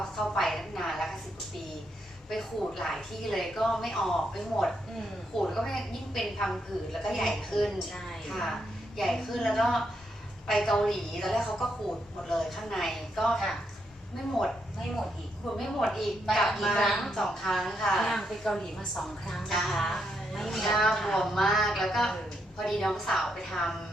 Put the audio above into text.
เข้าไปตั้งนานแล้วค่ะ10 กว่าปี ไปขูดหลายที่เลยก็ไม่ออกไม่หมด ขูดก็ไม่ยิ่งเป็นพังผืดแล้วก็ใหญ่ขึ้น ใช่ ค่ะ ใหญ่ขึ้นแล้วก็ไปเกาหลีตอนแรกเขาก็ขูดหมดเลยข้างในก็ ค่ะ ไม่หมด ไม่หมดอีก ขูดไม่หมดอีก ไป กลับมา กี่ครั้ง สองครั้งค่ะ นางไปเกาหลีมาสองครั้งนะคะ ไม่หมด หน้าบวมมากแล้วก็ เออ พอดีน้องสาวไปทำ